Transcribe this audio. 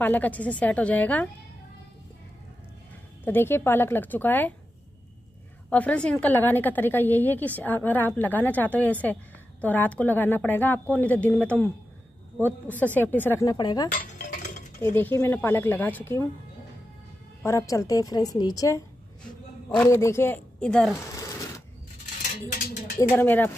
पालक अच्छे से सेट हो जाएगा। तो देखिए पालक लग चुका है। और फ्रेंड्स इनका लगाने का तरीका यही है कि अगर आप लगाना चाहते हो ऐसे तो रात को लगाना पड़ेगा आपको, नहीं तो दिन में तो बहुत उससे सेफ्टी से रखना पड़ेगा। तो ये देखिए मैंने पालक लगा चुकी हूँ। और अब चलते हैं फ्रेंड्स नीचे। और ये देखिए इधर मेरा